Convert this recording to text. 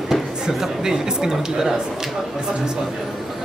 そうで S 君にも聞いたら S 君もそう。